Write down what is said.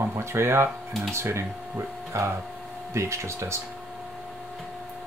1.3 out and inserting the extras disk.